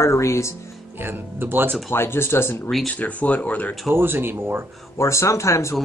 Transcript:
Arteries and the blood supply just doesn't reach their foot or their toes anymore. Or sometimes when